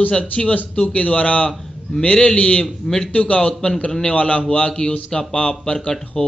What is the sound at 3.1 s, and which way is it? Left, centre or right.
A man's voice, left.